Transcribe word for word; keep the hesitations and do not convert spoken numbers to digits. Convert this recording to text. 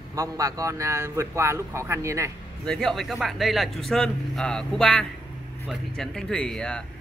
Mong bà con vượt qua lúc khó khăn như thế này. Giới thiệu với các bạn, đây là chú Sơn ở khu ba của thị trấn Thanh Thủy.